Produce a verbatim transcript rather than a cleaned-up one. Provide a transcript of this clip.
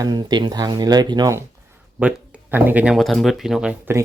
อันเต็มทางนี้เลยพี่น้อง เบิดอันนี้ก็ยังบ่ทันเบิดพี่น้องเอ้ยตัวนี้